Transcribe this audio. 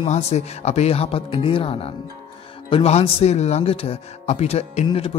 වහන්සේ අපේ යහපත් එඬේරාණන්. උන්වහන්සේ ළඟට අපිට එන්නට.